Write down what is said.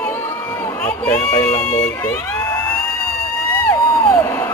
After ng kanilang mall show.